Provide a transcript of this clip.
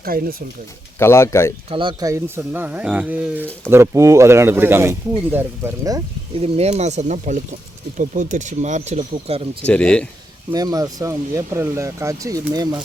Coin சொல்கிறது. கலாக்காய். கலாக்காயின்னு சொன்னால் இது அதோட பூ அதெல்லாம் எப்படி காமி? பூ இந்த இருக்கு பாருங்க. இது மே மாதம் தான் பழுக்கும். இப்போ பூத்துருச்சு, மார்ச்சில் பூக்க ஆரம்பிச்சு. சரி. மே மாதம், ஏப்ரலில் காய்ச்சி மே மாதம்.